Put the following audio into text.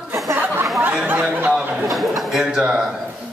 And